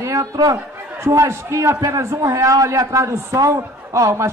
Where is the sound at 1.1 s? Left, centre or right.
Right.